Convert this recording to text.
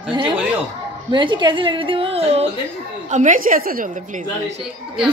सच्ची बोलियो। मैं कैसी लग रही थी वो? मैं ऐसा बोल दे प्लीज।